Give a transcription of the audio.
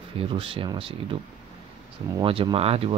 Virus yang masih hidup. Semua jemaah.